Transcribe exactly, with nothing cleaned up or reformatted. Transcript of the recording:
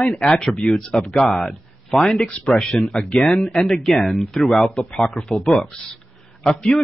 Attributes of God find expression again and again throughout the apocryphal books. A few